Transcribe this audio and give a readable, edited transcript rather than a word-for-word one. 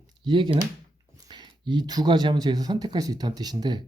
이 얘기는 이 두 가지 함수에서 선택할 수 있다는 뜻인데.